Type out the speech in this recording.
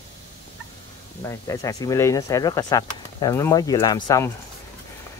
Đây, để sàn simili nó sẽ rất là sạch. Nó mới vừa làm xong.